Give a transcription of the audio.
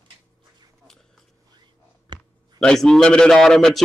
Nice limited auto.